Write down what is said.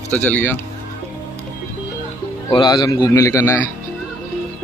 हफ्ता चल गया और आज हम घूमने लेकर आए।